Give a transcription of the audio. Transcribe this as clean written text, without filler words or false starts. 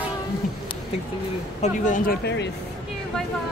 Thanks to you. Hope you will enjoy Paris. Thank you. Bye bye.